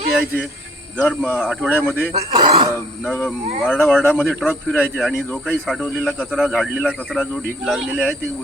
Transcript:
यायचे. जर आठवड्यामध्ये वार्डावार्डामध्ये ट्रक फिरायचे आणि जो काही साठवलेला कचरा, झाडलेला कचरा, जो ढीग लागलेले आहे ते.